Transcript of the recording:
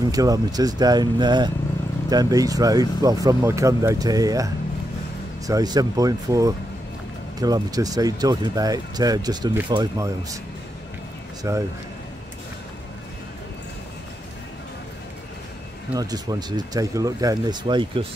Kilometres down Beach Road, well, from my condo to here, so 7.4 kilometres, so you're talking about just under 5 miles. So, and I just wanted to take a look down this way because